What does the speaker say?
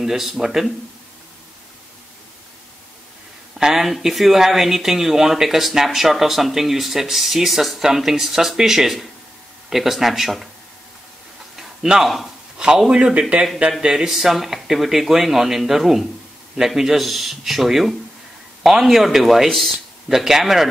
This button. And if you have anything, you want to take a snapshot of something, you see something suspicious, take a snapshot. Now, how will you detect that there is some activity going on in the room? Let me just show you. On your device, the camera